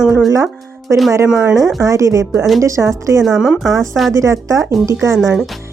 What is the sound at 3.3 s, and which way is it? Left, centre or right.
Speech, centre.